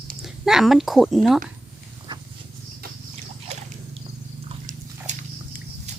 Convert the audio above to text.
น้ำมันขุ่นเนาะ